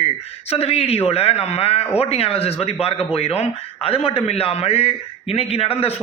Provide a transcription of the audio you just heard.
So இந்த வீடியோவில் நம்ம ஓட்டிங் அனாலிசிஸ் பற்றி பார்க்க போகிறோம். அது மட்டும் இல்லாமல் இன்னைக்கு நடந்த